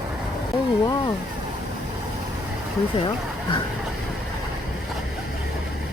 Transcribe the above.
오, 와. 보이세요?